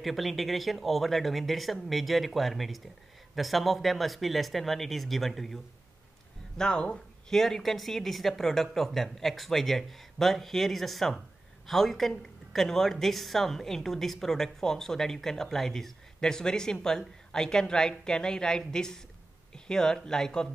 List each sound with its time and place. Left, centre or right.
0.0 s speech: centre
6.6 s speech: centre
7.3 s speech: centre